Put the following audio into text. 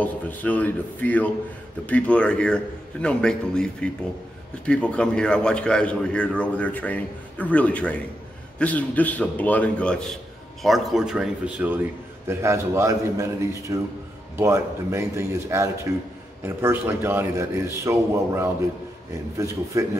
The facility, the field, the people that are here. There's no make-believe people. There's people come here. I watch guys over here. They're over there training. They're really training. This is a blood and guts, hardcore training facility that has a lot of the amenities too, but the main thing is attitude. And a person like Donnie that is so well-rounded in physical fitness.